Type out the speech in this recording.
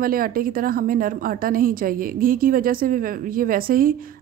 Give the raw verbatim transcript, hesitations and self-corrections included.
वाले आटे की तरह हमें नरम आटा नहीं चाहिए। घी की वजह से ये वैसे ही।